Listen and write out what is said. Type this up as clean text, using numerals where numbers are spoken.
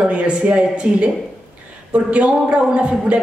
La Universidad de Chile, porque honra una figura.